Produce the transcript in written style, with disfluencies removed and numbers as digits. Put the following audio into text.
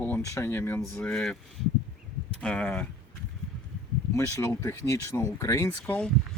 Połączenie między myślą techniczną ukraińską.